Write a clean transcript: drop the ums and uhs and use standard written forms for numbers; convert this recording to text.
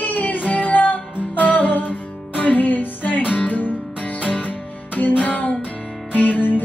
Easy love when he sang blues, you know, even.